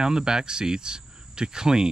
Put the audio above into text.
Down the back seats to clean.